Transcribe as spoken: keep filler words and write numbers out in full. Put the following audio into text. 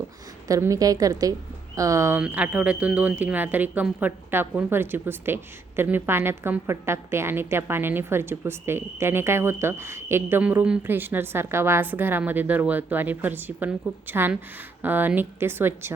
तर मी काय करते, आठवड्यातून दोन तीन वेळा तरी कम्फर्ट टाकून फरशी पुसते. तर मी पाण्यात कम्फर्ट टाकते आणि त्या पाण्याने फरशी पुसते. त्याने काय होतं, एकदम रूम फ्रेशनरसारखा वास घरामध्ये दरवळतो आणि फरशी पण खूप छान निघते स्वच्छ.